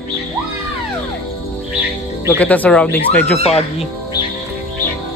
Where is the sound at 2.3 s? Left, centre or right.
Centre.